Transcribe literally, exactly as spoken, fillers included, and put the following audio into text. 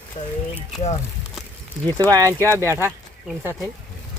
ત્રણ, ચાર. જીતવા આયા ને કેવા બેઠા ઊંચા થઈને.